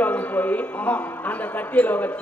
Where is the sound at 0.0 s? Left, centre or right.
Left.